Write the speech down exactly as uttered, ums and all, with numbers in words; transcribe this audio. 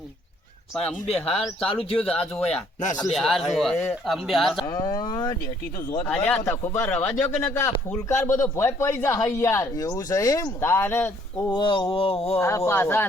પણ આમ બિહાર ચાલુ થયું છે આ જોવો યાર. આ ના, શું છે? બિહાર જુઓ. એ, આમ બિહાર. હા, ડેટી તો જો. અલ્યા તખુભા રવા દો કે નકા ફૂલકાર બધો ભોય પડી જા હઈ યાર. એવું છે એમ? તાને ઓહો ઓહો. આ પાછા.